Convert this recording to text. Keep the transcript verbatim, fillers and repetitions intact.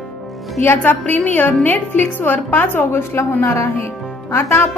याचा प्रीमियर नेटफ्लिक्सवर पाच ऑगस्टला होणार आहे. आता आपण.